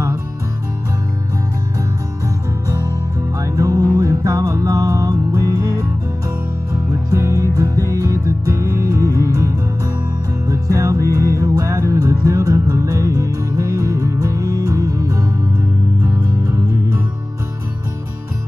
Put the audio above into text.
I know we've come a long way. We're changing day to day. But tell me, where do the children play?